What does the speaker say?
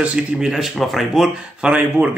سيتي ما يلعبش كما فرايبورغ. فرايبورغ.